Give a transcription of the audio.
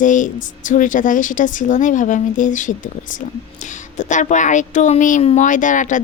যেই ঝুড়িটা থাকে সেটা ছিল না, এইভাবে আমি দিয়ে সিদ্ধ করেছিলাম। তো তারপর আরেকটু আমি ময়দার আটা।